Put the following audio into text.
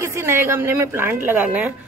किसी नए गमले में प्लांट लगाना है।